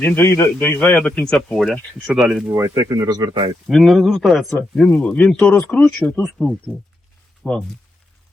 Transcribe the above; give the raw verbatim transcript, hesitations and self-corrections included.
Він доїде- доїжджає до кінця поля. І що далі відбувається? Як він розвертається? Він не розвертається. Він, він то розкручує, то скручує. Ладно.